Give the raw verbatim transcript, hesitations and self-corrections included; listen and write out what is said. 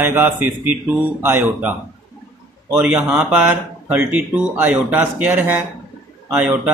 आएगा fifty to iota और यहाँ पर thirty two iota square है, आयोटा।